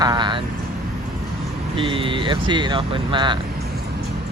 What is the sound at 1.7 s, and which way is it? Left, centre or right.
Speech, centre.